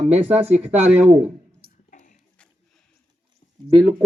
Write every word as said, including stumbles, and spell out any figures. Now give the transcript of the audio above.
હંમેશા શીખતા રહેવું. બિલકુલ.